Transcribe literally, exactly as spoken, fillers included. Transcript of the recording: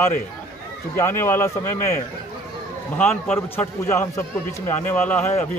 क्योंकि आने वाला समय में महान पर्व छठ पूजा हम सबको बीच में आने वाला है। अभी।